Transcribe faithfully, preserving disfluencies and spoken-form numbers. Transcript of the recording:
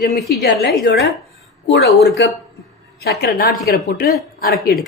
இதை மிக்சி ஜாரில் இதோட கூட ஒரு கப் சர்க்கரை, நாட்டு சர்க்கரை போட்டு அரைச்சி எடுக்க.